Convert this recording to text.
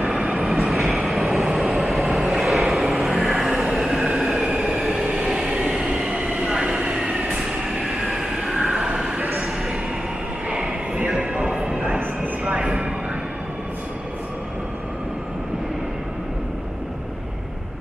Fährt auf Gleis 2 ein.